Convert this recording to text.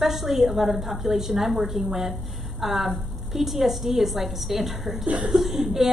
Especially a lot of the population I'm working with, PTSD is like a standard.